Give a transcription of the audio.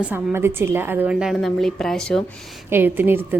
സമ്മതിച്ചില്ല. അതുകൊണ്ടാണ് നമ്മൾ ഈ പ്രാവശ്യവും എഴുത്തിനിരുത്തുന്നത്.